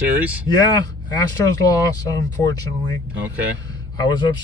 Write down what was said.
Series? Yeah, Astros lost, unfortunately. Okay. I was upset.